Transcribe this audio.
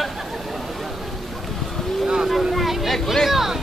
Ecco, ecco.